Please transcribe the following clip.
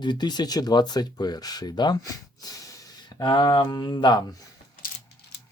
2021, да? Да.